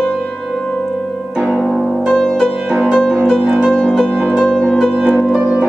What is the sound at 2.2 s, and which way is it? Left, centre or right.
Music, centre.